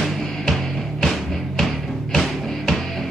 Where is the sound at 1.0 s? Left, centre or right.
Centre.